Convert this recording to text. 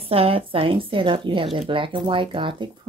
Side, same setup. You have that black and white gothic print.